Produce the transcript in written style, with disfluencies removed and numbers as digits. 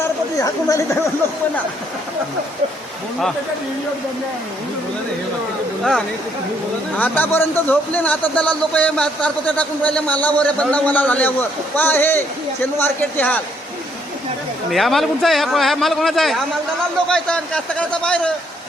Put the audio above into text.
हाकून आले लोक म्हणा. आतापर्यंत झोपले ना, आता दलाल लोक हे तारपत्रे टाकून राहिले मालावर, हे बंदा मला झाल्यावर. पहा हे सेलू मार्केटचे हाल. ह्या माल कुठचा आहे? ह्या माल कोणाचा आहे? हा माल दलाल लोक आहेत आणि कास्तकाराचा बाहेर.